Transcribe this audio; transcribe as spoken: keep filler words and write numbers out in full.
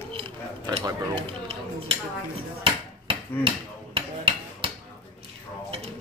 Tastes like brittle. Mm.